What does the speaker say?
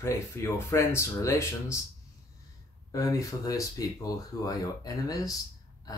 Pray for your friends and relations, only for those people who are your enemies.